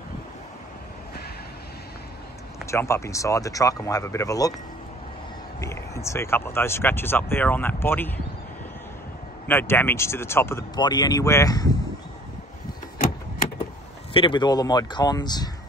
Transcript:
Jump up inside the truck and we'll have a bit of a look. Yeah, you can see a couple of those scratches up there on that body. No damage to the top of the body anywhere. Fitted with all the mod cons.